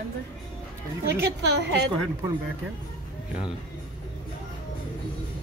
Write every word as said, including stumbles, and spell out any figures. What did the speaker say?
Look You can just, at the head. Just go ahead and put them back in. Got it.